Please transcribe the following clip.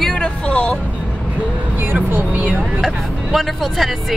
Beautiful, beautiful view. Wonderful Tennessee.